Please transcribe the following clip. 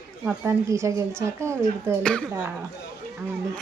మొత్తానికి ఈషా గెలిచాక వీడితో వెళ్ళి ఇక్కడ అవన్నీ.